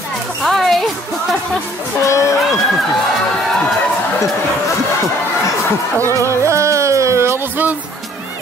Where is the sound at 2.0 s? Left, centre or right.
Left.